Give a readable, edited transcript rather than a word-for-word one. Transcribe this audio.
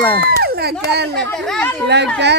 La Carla. La Carla.